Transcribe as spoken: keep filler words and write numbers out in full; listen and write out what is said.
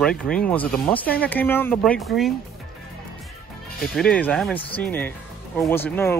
Bright green? Was it the Mustang that came out in the bright green? If it is, I haven't seen it. Or was it? No.